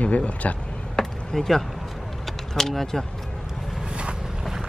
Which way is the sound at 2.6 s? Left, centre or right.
Centre.